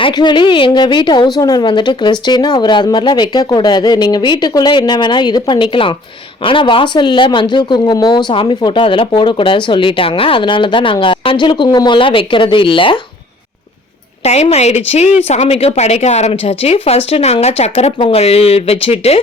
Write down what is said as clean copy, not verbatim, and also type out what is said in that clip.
Actually எங்கள் வீட்டு house owner வந்துட்டு கிறிஸ்டின். அவர் அது மாதிரிலாம் வைக்கக்கூடாது, நீங்கள் வீட்டுக்குள்ளே என்ன வேணால் இது பண்ணிக்கலாம், ஆனால் வாசலில் மஞ்சள் குங்குமம் சாமி ஃபோட்டோ அதெல்லாம் போடக்கூடாதுன்னு சொல்லிட்டாங்க. அதனால தான் நாங்கள் மஞ்சள் குங்குமம்லாம் வைக்கிறது இல்லை. டைம் ஆயிடுச்சு, சாமிக்கு படைக்க ஆரம்பிச்சாச்சு. ஃபர்ஸ்ட்டு நாங்கள் சக்கரை பொங்கல் வச்சுட்டு.